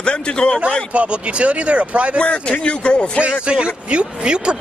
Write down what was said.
Them to go right. They're not a public utility. They're a private business. Where can you go if you're not going? So you